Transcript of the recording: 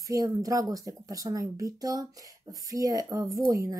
Fie în dragoste cu persoana iubită, fie voi în